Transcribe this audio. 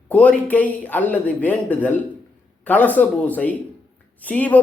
கோரிக்கை அல்லது வேண்டுதல், கலச பூசை, சீவ.